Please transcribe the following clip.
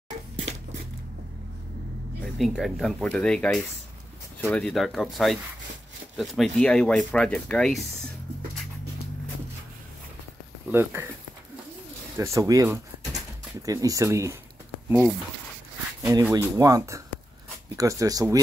I think I'm done for the day, guys. It's already dark outside. That's my DIY project, guys. Look, there's a wheel. You can easily move anywhere you want because there's a wheel.